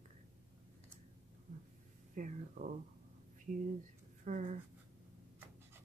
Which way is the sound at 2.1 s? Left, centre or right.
Right.